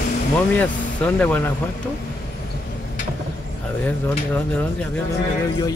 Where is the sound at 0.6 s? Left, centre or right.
Centre.